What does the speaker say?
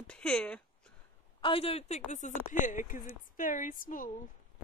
Pier. I don't think this is a pier because it's very small.